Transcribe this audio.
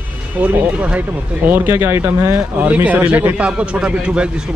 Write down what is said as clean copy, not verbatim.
और भी इनके पास आइटम होते हैं। और क्या क्या आइटम है आर्मी से रिलेटेड? आपको छोटा पिट्ठू बैग जिसको।